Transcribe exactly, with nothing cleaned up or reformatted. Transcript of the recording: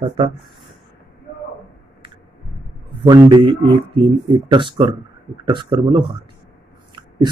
था। One day, एक दिन, ए टस्कर, एक टस्कर मतलब हाथी।